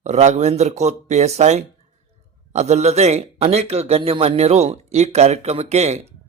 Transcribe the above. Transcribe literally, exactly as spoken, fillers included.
Raghavendra Khot P S I, ಅದಲ್ಲದೆ ಅನೇಕ ಗಣ್ಯಮಾನ್ಯರು ಈ ಕಾರ್ಯಕ್ರಮಕ್ಕೆ.